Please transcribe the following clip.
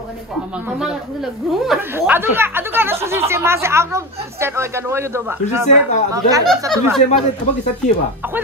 ꯃꯃꯥꯡꯗ ꯊꯧꯖꯤꯜꯂꯒ ꯒ꯭ꯔꯨꯡ꯫ ꯑꯗꯨꯒ ꯁꯨꯖꯤꯠꯁꯦ ꯃꯥꯁꯦ out of state ꯑꯣꯏ ꯀꯩꯅꯣ ꯑꯣꯏꯒꯗꯧꯕ꯫ ꯁꯨꯖꯤꯠꯁꯦ ꯑꯗꯨꯗ ꯁꯨꯖꯤꯠꯁꯦ ꯃꯥꯁꯦ ꯊꯕꯛꯀꯤ ꯆꯠꯈꯤꯑꯕ꯫ ꯑꯩꯈꯣꯏ।